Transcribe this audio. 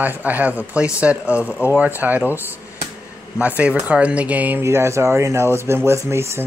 I have a playset of OR Tidals. My favorite card in the game, you guys already know, has been with me